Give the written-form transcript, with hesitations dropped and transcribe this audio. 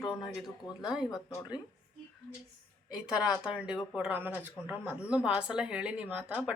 Brown ಆಗಿದ್ದು ಕೂದಲ. ಇವತ್ತು ನೋಡ್ರಿ, ಈ ಥರ ಆತ. ಇಂಡಿಗೋ ಪೌಡ್ರ್ ಆಮೇಲೆ ಹಚ್ಕೊಂಡ್ರೆ. ಮೊದಲು ಭಾಳ ಸಲ ಹೇಳೀನಿ ಮಾತಾ, ಬಟ್.